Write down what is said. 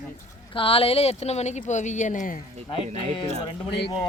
காலையில் எத்தனை மணிக்கு போவீங்கன்னு? நைட்டு 2 மணிக்கு போவோம்.